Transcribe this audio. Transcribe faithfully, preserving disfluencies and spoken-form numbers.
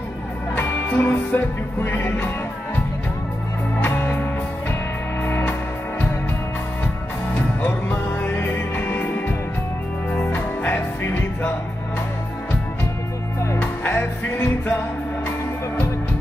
Tu non sei più qui. Ormai è finita, è finita.